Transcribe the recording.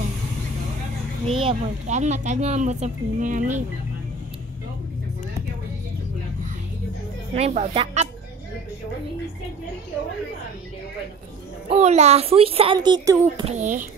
Sí, porque has matado a vuestro primer amigo. No importa. Hola, soy Santi Tupre.